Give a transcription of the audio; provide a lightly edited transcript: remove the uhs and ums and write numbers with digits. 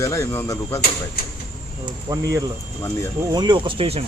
800 రూపాయలు తగ్గుతాయి. వన్ ఇయర్లో? One year. Only ఒక స్టేషన్.